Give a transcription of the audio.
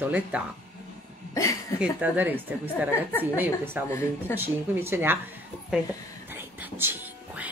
L'età, che età daresti a questa ragazzina? Io pensavo 25, invece ne ha 30, 35.